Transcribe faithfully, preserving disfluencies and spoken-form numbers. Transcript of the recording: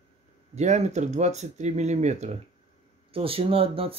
Диаметр двадцать три миллиметра. Толщина одна.